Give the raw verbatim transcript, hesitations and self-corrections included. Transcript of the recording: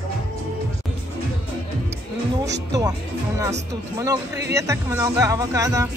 Ну что, у нас тут много креветок, много авокадо.